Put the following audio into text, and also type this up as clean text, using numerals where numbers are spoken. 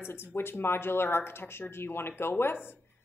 It's which modular architecture do you want to go with?